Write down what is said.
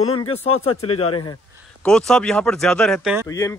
दोनों इनके साथ साथ चले जा रहे हैं। कोच साहब यहाँ पर ज्यादा रहते हैं तो ये।